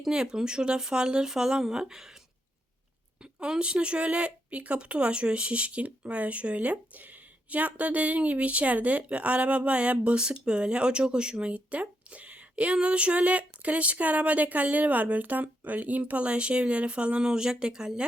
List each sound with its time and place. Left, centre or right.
0.1 s speech: centre
3.4 s a woman's voice: centre